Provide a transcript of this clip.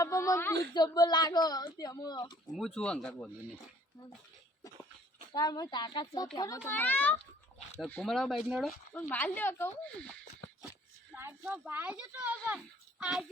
મને બીક જબ્બર લાગો તેમાં. હું છું અંગાત, વાંધો નહીં. તાર મને તાકાત છે તેમાં તમારે. તો કુમાર બાઈક નડો. પણ માર લ્યો કહું. બાઈકનો ભાઈ જતો હવે.